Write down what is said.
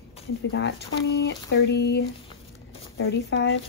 And we got 20, 30, 35.